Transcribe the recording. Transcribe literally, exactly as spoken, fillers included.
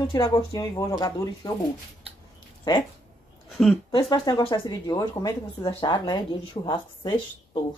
Um tira-gostinho e vou jogar duro e encher o bucho. Certo? Então espero que tenham gostado desse vídeo de hoje. Comenta o que vocês acharam, né? Dia de churrasco, sextou.